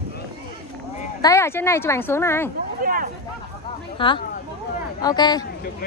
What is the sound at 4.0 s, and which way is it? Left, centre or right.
Speech, centre.